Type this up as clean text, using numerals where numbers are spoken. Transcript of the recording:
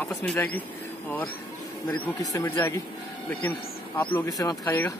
वापस मिल जाएगी और मेरी भूख इससे मिट जाएगी। लेकिन आप लोग इसे मत खाइएगा।